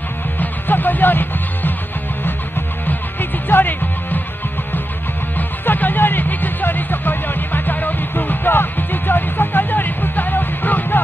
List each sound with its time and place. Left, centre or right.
0.4 s music: left
2.9 s music: left
5.7 s music: left